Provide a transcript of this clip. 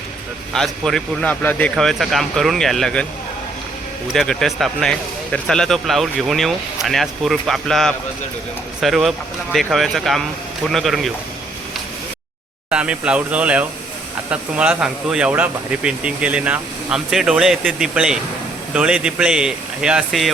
आज परिपूर्ण आपला देखाव्याचं काम करून घ्यायला लागेल. उद्या घटस्थापना आहे. तर चला, तो प्लाऊड घेऊन येऊ आणि आज पूर्ण आपला सर्व देखाव्याचं काम पूर्ण करून घेऊ. आता आम्ही प्लाऊड जवळ आहो. आता तुम्हाला सांगतो, एवढा भारी पेंटिंग केले ना, आमचे डोळे येते दिपळे, डोळे दिपळे हे असे.